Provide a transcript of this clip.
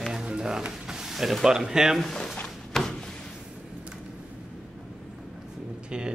And at the bottom hem. Okay.